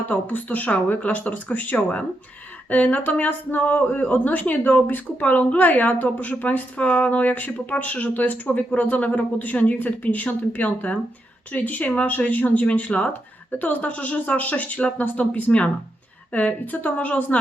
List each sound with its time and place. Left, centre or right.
0.1 s speech: left